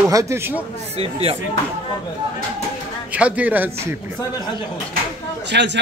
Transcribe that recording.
وهذه شنو؟ السيبيا. شحال دايرة هاد السيبيا؟ شحال؟